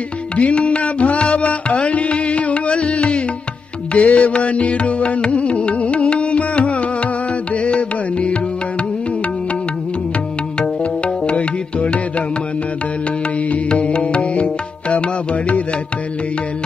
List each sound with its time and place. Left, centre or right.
0.4 s music: left
10.8 s music: left
13.7 s music: left